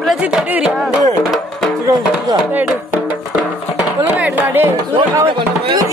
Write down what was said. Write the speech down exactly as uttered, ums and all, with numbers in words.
ரஜித் எடுக்கிறியா? எடு. ஒழுங்கா எடுடா டேய்.